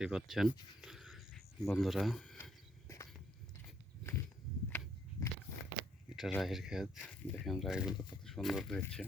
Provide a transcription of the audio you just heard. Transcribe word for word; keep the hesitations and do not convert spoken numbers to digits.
পাচ্ছেন বন্ধুরা, এটা রায়ের ক্ষেত। দেখেন রায়গুলো কত সুন্দর হয়েছে।